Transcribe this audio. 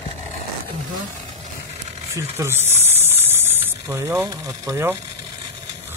Фильтр спаял, отпаял.